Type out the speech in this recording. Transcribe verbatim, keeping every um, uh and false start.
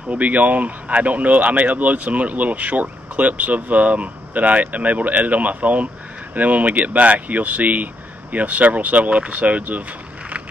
We'll be gone. I don't know. I may upload some little short clips of um, that I am able to edit on my phone. And then when we get back, you'll see, you know, several, several episodes of